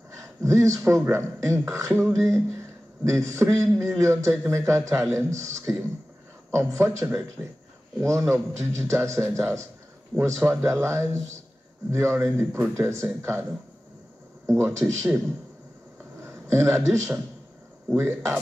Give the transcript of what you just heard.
This program, including the 3 million technical talent scheme, unfortunately, one of digital centers was vandalized during the protests in Kano. What a shame. In addition, we have